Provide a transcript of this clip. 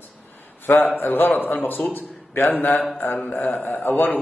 فالغرض المقصود بأن أوله.